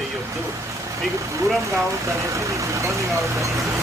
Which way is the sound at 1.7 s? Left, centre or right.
Right.